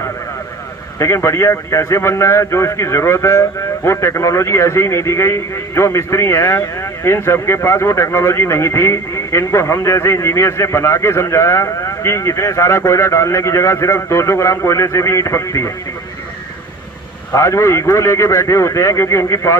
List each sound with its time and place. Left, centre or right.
0.9 s a man's voice: left
17.3 s a man's voice: left